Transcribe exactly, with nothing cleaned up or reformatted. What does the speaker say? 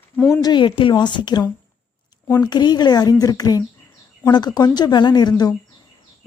மூன்று எட்டில் வாசிக்கிறோம். உன் கிரியைகளை அறிந்திருக்கிறேன், உனக்கு கொஞ்சம் பலன் இருந்தும்.